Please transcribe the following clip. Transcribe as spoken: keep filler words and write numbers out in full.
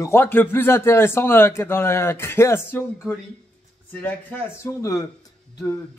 Je crois que le plus intéressant dans la, dans la création de colis, c'est la création de, de,